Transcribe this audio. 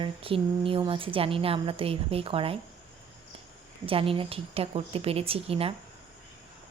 কী নিয়ম আছে জানি না, আমরা তো এইভাবেই করাই, জানি না ঠিকঠাক করতে পেরেছি কি না।